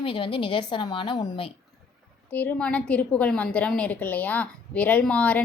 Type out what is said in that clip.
இது வந்து நிதர்சனமான உண்மை. திருமண திருப்புகழ் மந்திரம்னு இருக்கு இல்லையா? விரல் மாற.